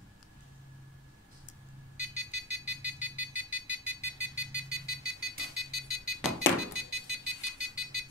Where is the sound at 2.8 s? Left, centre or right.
Centre.